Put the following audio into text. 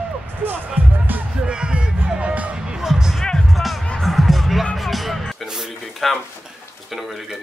It's been a really good camp. It's been a really good